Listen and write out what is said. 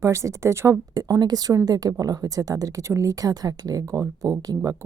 ভার্সিটিতে সব অনেক স্টুডেন্টদেরকে বলা হয়েছে তাদের কিছু লেখা থাকলে, গল্প কিংবা।